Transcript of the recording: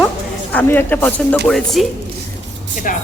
আমিও একটা পছন্দ করেছি।